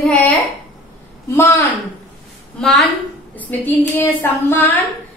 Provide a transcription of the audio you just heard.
है मान। मान इसमें तीन दिए हैं, सम्मान,